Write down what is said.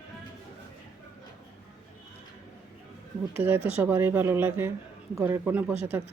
ঘুরতে যাইতে সবারই ভালো লাগে, ঘরের কোণে বসে থাকতে।